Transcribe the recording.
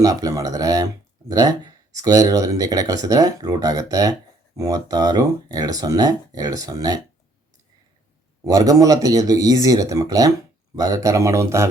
Apply ಮಾಡಿದ್ರೆ, ಅಂದರೆ square ಇರೋದ್ರಿಂದ ಈ ಕಡೆ ಕಳಿಸಿದ್ರೆ ರೂಟ್ ಆಗುತ್ತೆ. 36 20 20. ವರ್ಗಮೂಲ ತೆಗೆಯೋದು ಈಸಿ ಇರುತ್ತೆ ಮಕ್ಕಳೇ. ಭಾಗಾಕಾರ ಮಾಡುವಂತಹ.